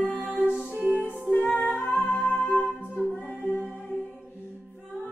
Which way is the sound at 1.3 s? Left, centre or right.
Left.